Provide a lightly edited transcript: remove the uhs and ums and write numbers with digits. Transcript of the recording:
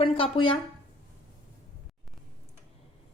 पण कापूया.